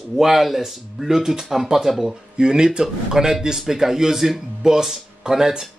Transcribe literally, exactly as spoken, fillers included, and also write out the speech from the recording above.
Wireless, Bluetooth and portable. You need to connect this speaker using Bose Connect.